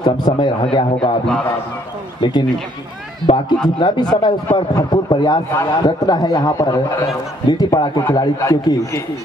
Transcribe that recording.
कम समय रह गया होगा अभी, लेकिन बाकी जितना भी समय उस पर भरपूर प्रयास रखना है यहाँ पर लिट्टीपाड़ा के खिलाड़ी, क्योंकि।